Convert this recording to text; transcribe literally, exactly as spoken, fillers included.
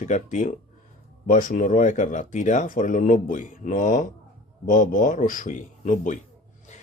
শিকার তি, বয়শূন্য র একার রা, তিরা, পরে হলো নব্বই, ন ব ব রস্যই, নব্বই।